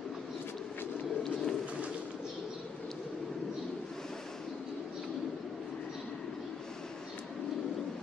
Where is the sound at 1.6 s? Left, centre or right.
Right.